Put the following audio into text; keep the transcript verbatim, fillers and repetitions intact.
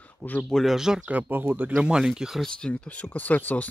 Уже более жаркая погода для маленьких растений. Это все касается в